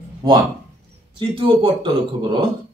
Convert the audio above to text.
1। তৃতীয় পদটা লক্ষ্য করো।